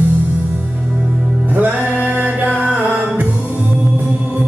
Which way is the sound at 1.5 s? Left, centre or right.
Right.